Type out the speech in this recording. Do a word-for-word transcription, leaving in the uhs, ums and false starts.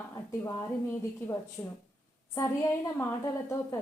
అట్టి వారి మీదికి వచ్చును. సరి అయిన మాటలతో.